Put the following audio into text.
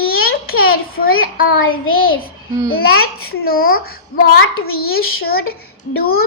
Being careful always. Let's know what we should do.